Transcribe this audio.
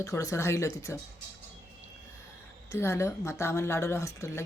थोडंसं राहिलं तिचं. ते झालं. मग आता आम्हाला लाडोला हॉस्पिटलला.